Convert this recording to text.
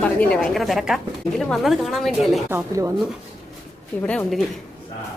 പറഞ്ഞില്ലേ ഭയങ്കര തിരക്കാ, എങ്കിലും വന്നത് കാണാൻ വേണ്ടിയല്ലേ. ഷോപ്പിൽ വന്നു. ഇവിടെ ഉണ്ട് ഇനി.